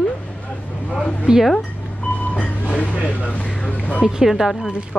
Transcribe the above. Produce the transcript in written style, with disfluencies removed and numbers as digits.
Bier. Michele und David haben sich